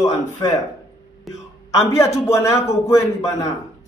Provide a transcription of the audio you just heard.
Unfair. Ambia tu bwana yako ukweli bana.